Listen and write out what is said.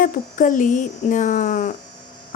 ಬುಕ್ಕಲ್ಲಿ.